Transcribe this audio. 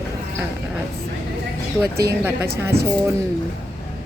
ตัวจริงบัตรประชาชน